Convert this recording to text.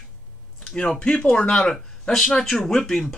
You know, people are not that's not your whipping.